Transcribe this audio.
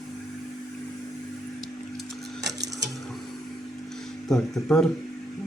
Так, тепер.